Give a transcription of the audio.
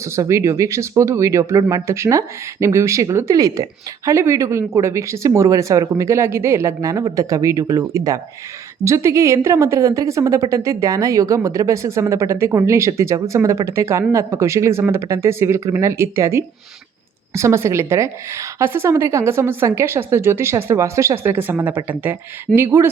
ಹೊಸ video ವೀಕ್ಷಿಸ್ಬೋದು. Video upload ಮಾಡಿದ ತಕ್ಷಣ ನಿಮಗೆ ವಿಷಯಗಳು ತಿಳಿಯುತ್ತೆ. ಹಳೆ ವಿಡಿಯೋಗಳನ್ನು ಕೂಡ ವೀಕ್ಷಿಸಿ. 3,500ಕ್ಕೂ ಮಿಗಿಲಾಗಿದೆ. ಎಲ್ಲ ಜ್ಞಾನವರ್ಧಕ ವಿಡಿಯೋಗಳು ಇದ್ದಾವೆ. ಜೊತೆಗೆ ಯಂತ್ರ ಮಂತ್ರ ತಂತ್ರಕ್ಕೆ ಸಂಬಂಧಪಟ್ಟಂತೆ, ಧ್ಯಾನ, ಯೋಗ, ಮುದ್ರಾಭ್ಯಾಸಕ್ಕೆ ಸಂಬಂಧಪಟ್ಟಂತೆ, ಕುಂಡಲಿನಿ ಶಕ್ತಿ ಜಾಗೃತಿ ಸಂಬಂಧಪಟ್ಟಂತೆ, ಕಾನೂನಾತ್ಮಕ ವಿಷಯಗಳಿಗೆ ಸಂಬಂಧಪಟ್ಟಂತೆ, ಸಿವಿಲ್, ಕ್ರಿಮಿನಲ್ ಇತ್ಯಾದಿ ಸಮಸ್ಯೆಗಳಿದ್ದರೆ, ಹಸ್ತ ಸಾಮುದ್ರಿಕ, ಅಂಗಸಮ, ಸಂಖ್ಯಾಶಾಸ್ತ್ರ, ಜ್ಯೋತಿಷಾಸ್ತ್ರ, ವಾಸ್ತುಶಾಸ್ತ್ರಕ್ಕೆ ಸಂಬಂಧಪಟ್ಟಂತೆ, ನಿಗೂಢ.